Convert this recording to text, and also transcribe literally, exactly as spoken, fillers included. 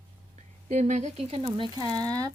ตื่นมาก็กินขนมเลยครับ